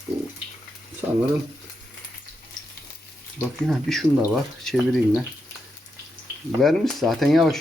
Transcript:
Bu sanırım, bakayım, bir şunda var. Çevireyim de. Vermiş zaten yavaş.